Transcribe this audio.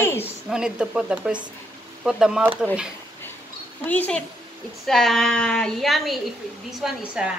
No need to put the mouth to it. Freeze it. It's yummy. If this one is.